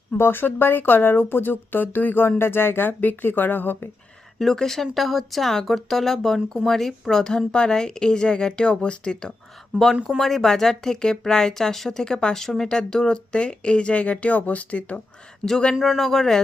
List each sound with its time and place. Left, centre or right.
0.2 s speech: left
2.4 s speech: left
4.4 s speech: centre
10.2 s speech: centre; by 15.0 s left
15.4 s speech: centre
15.7 s speech: centre
16.0 s speech: centre